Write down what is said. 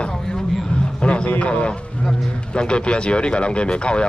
我哪有啥物靠腰？人家拼一个，你共人家骂靠腰。